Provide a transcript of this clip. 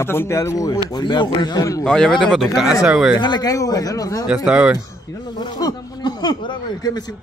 Ponte algo, güey. Ponte algo. No, ya vete para tu casa, güey. Déjale caigo, güey. Ya está, güey. Ahora, güey, que me siento.